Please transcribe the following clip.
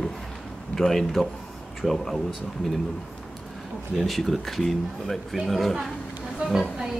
Dry dock 12 hours minimum. Then she got to clean like funeral. Oh.